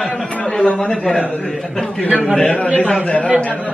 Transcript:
उसलाई मनै परेन।